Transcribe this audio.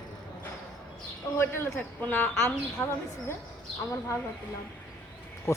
হোটেলে থাকবো না, আমি ভালো বেশি যে আমার ভালো পেলাম।